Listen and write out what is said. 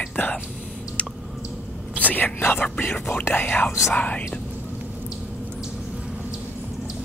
And, see another beautiful day outside.